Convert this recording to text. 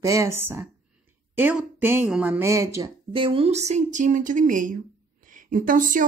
Peça, eu tenho uma média de 1,5 centímetro. Então, se eu